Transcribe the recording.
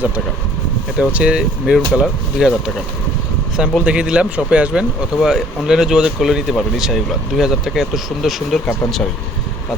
টাকা। এটা হচ্ছে মেরুন কালার, 2000 টাকা। স্যাম্পল দেখিয়ে দিলাম, শপে আসবেন অথবা অনলাইনে যোগাযোগ করলে নিতে পারবেন এই শাড়িগুলো। 2000 টাকা, এত সুন্দর সুন্দর কাতান শাড়ি।